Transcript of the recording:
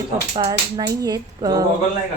पप्पा आज नाही आहेत. गॉगल नाही का?